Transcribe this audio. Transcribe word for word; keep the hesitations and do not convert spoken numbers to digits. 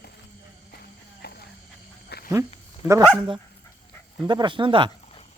ഉം? എന്താ പ്രശ്നം? എന്താ എന്താ പ്രശ്നം? എന്താ?